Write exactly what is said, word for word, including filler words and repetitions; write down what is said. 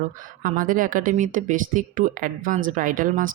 আমাদের একাডেমিতে basic to advance bridal.